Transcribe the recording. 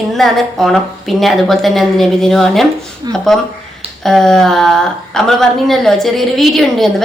ഇന്നാണ് ഓണം, പിന്നെ അതുപോലെ തന്നെ അന്ന് നബിദിനമാണ്. അപ്പം നമ്മൾ പറഞ്ഞില്ലല്ലോ ചെറിയൊരു വീഡിയോ ഉണ്ട് എന്ന്.